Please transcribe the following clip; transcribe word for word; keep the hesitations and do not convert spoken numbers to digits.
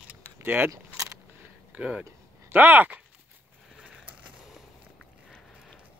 Dead. Good. Doc!